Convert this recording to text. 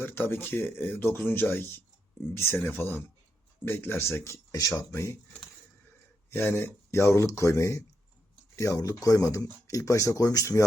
Tabii ki 9. ay bir sene falan beklersek eşe atmayı. Yani yavruluk koymayı. Yavruluk koymadım. İlk başta koymuştum.